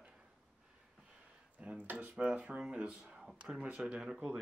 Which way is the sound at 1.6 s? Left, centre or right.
Right.